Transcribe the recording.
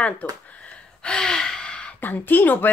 Tanto, tantino.